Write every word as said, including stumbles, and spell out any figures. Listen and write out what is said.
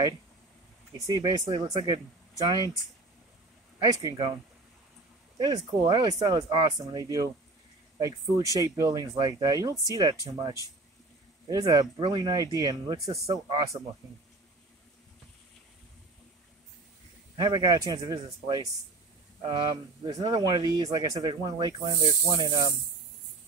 You see, basically, it looks like a giant ice cream cone. That is cool. I always thought it was awesome when they do like food-shaped buildings like that. You don't see that too much. It is a brilliant idea, and it looks just so awesome looking. I haven't got a chance to visit this place. Um, there's another one of these. Like I said, there's one in Lakeland. There's one in um,